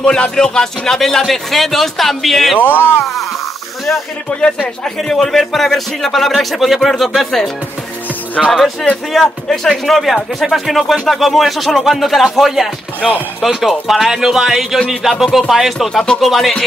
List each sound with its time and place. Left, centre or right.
0.0 s speech: centre
2.6 s speech: left
4.3 s speech: left
5.0 s speech: centre
8.5 s speech: centre
15.9 s speech: centre